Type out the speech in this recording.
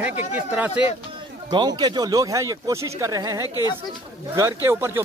हैं कि किस तरह से गांव के जो लोग हैं ये कोशिश कर रहे हैं कि इस घर के ऊपर जो।